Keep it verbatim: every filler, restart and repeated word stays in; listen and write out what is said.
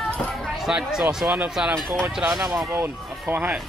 សាច់ស្រស់ស្រស់នៅផ្សារដើមគច្រើនណាស់បងប្អូនអត់ខ្វះហើយ។